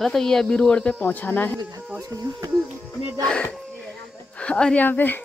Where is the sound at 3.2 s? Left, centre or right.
Centre.